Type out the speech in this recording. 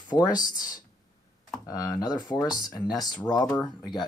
Forest, another forest, a Nest Robber. We got